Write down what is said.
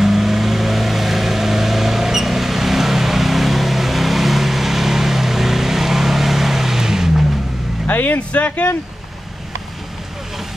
Are you in second?